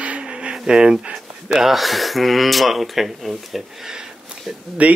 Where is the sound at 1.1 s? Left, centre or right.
Centre.